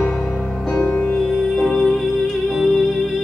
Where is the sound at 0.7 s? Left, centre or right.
Left.